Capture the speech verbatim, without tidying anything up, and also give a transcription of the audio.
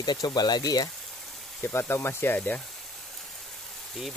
Kita coba lagi ya. Siapa tahu masih ada. Di